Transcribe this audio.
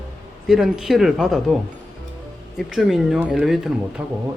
이런 키를 받아도 입주민용 엘리베이터는 못하고.